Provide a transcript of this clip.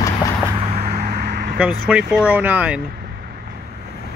Here comes 2409.